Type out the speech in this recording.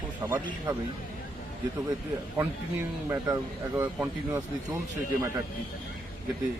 স্বাভাবিকভাবেই যেহেতু এটি continuing matter, continuously চলছে যে ম্যাটারটি, যেটি।